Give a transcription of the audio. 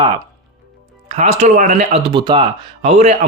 Hostel ವಾರ್ಡನ್ನೇ ಅದ್ಭುತ, ಅವರೇ.